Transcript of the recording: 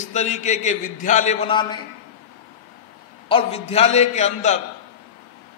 इस तरीके के विद्यालय बनाने और विद्यालय के अंदर।